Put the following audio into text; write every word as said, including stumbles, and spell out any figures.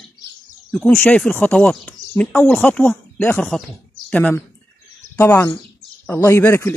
يكون شايف الخطوات من أول خطوة لآخر خطوة. تمام. طبعا الله يبارك في.